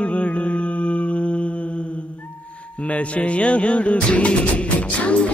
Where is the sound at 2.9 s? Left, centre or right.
Left.